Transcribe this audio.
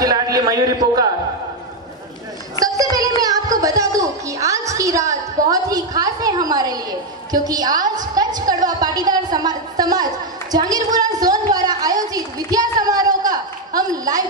लाडली मयूरी पोकार। सबसे पहले मैं आपको बता दूं कि आज की रात बहुत ही खास है हमारे लिए, क्योंकि आज कच्छ कड़वा पाटीदार समाज जहांगीरपुरा जोन द्वारा आयोजित विद्या समारोह का हम लाइव।